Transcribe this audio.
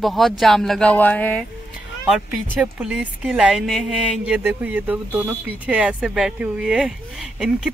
बहुत जाम लगा हुआ है और पीछे पुलिस की लाइनें हैं। ये देखो, ये दोनों पीछे ऐसे बैठे हुए हैं, इनकी।